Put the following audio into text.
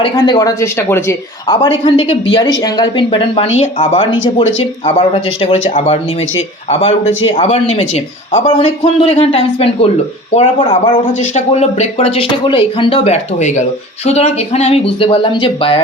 এখান থেকে ওঠার চেষ্টা করেছে, আবার এখান থেকে bearish engulfing pattern বানিয়ে আবার নিচে পড়েছে, আবার ওঠার চেষ্টা করেছে, আবার নেমেছে, আবার উঠেছে, আবার নেমেছে, আবার অনেকক্ষণ ধরে এখানে টাইম স্পেন্ড করলো, করার পর আবার ওঠার চেষ্টা করলো, ব্রেক করার চেষ্টা করলো, এখানটাও ব্যর্থ হয়ে গেল। সুতরাং এখানে আমি বুঝতে পারলাম যে বায়ার।